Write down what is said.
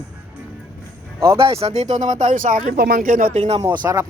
Oh guys, nandito naman tayo sa aking pamangkin. Oh, tingnan mo, sarap.